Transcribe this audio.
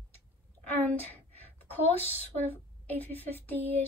And of course, one of A350 is.